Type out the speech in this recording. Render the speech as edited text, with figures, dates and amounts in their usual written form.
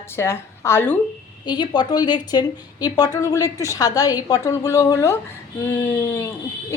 আচ্ছা, আলু, এই যে পটল দেখছেন, এই পটলগুলো একটু সাদা, এই পটলগুলো হলো।